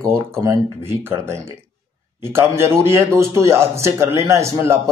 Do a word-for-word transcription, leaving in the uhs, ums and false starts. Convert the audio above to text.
और कमेंट भी कर देंगे। ये काम जरूरी है दोस्तों, याद से कर लेना, इसमें लापरवाही।